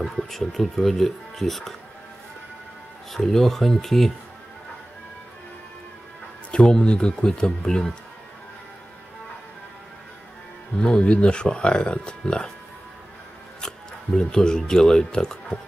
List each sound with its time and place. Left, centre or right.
0.0 s speech: centre
3.1 s speech: centre
6.6 s speech: centre
10.8 s speech: left
13.6 s speech: centre